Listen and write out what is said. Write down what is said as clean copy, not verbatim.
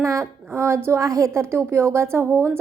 जो आहे तर ते उपयोगाचा होऊन.